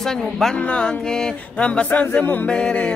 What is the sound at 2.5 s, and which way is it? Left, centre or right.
Music, centre.